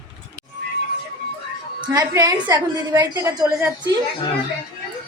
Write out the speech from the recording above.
Hi friends, এখন দিদিবাড়ি থেকে চলে যাচ্ছি।